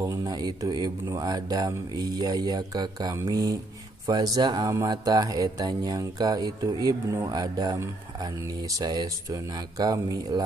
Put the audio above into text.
Itu Ibnu Adam iya ya ka kami. Faza amatah eta nyangka itu Ibnu Adam anni saestuna kami.